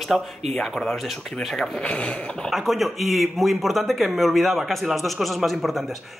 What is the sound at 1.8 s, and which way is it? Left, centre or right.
Speech, centre.